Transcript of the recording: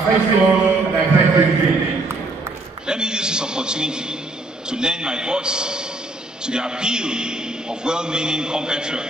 Thank you all, and I thank you indeed. Let me use this opportunity to lend my voice to the appeal of well-meaning compatriots.